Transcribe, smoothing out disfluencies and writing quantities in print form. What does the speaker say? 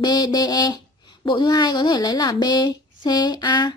BDE. Bộ thứ hai có thể lấy là BCA.